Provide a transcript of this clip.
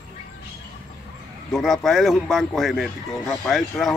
Don Rafael es un banco genético. Don Rafael trajo